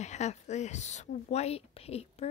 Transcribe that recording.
I have this white paper.